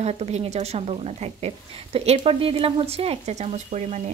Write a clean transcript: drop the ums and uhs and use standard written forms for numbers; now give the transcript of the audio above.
হয়তো ভেঙে যাওয়ার সম্ভাবনা থাকবে। তো এরপর দিয়ে দিলাম হচ্ছে 1 চা চামচ পরিমাণে।